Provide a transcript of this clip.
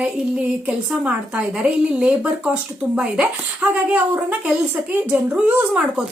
ಇಲ್ಲಿ ಕೆಲಸ ಮಾಡ್ತಾ ಇದ್ದಾರೆ. ಇಲ್ಲಿ ಲೇಬರ್ ಕಾಸ್ಟ್ ತುಂಬಾ ಇದೆ. ಹಾಗಾಗಿ ಅವರನ್ನ ಕೆಲಸಕ್ಕೆ ಜನರು ಯೂಸ್ ಮಾಡ್ಕೋತಾರೆ.